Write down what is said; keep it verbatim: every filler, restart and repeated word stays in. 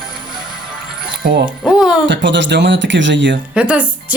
О, О, так подожди, у мене такий вже є. Это.